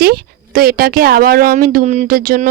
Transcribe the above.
তো এটাকে আবারও আমি 2 মিনিটের জন্য।